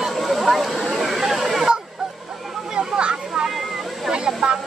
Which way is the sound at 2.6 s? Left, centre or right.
Centre.